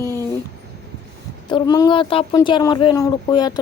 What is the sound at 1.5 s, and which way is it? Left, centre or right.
Speech, centre.